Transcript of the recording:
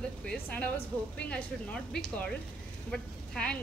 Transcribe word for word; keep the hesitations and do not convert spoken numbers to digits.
The quiz, and I was hoping I should not be called, but thank.